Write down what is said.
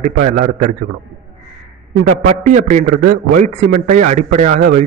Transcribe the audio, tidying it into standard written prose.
கண்டிப்பாக எல்லாரும் தெரிஞ்சுக்கணும். இந்த பட்டி அப்படின்றது ஒயிட் சிமெண்ட்டை அடிப்படையாக.